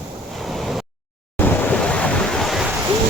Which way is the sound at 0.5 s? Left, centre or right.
Centre.